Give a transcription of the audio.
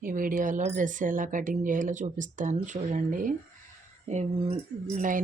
ఈ వీడియోలో డ్రెస్ ఎలా కటింగ్ చేయాలో చూపిస్తాను చూడండి.